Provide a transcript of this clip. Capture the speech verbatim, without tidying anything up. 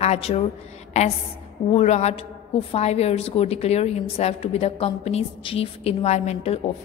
H R S Woolard, who five years ago declared himself to be the company's chief environmental officer.